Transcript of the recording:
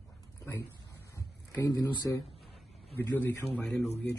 भाई कई दिनों से वीडियो देख रहा हूँ, वायरल हो गई है।